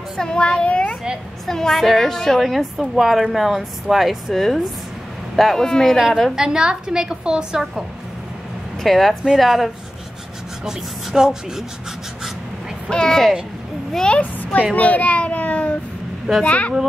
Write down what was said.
Some water. Some water. Sarah's showing us the watermelon slices. That was made out of... Enough to make a full circle. Okay, that's made out of Sculpey. Sculpey. And Okay. This was made out of that. That's A little.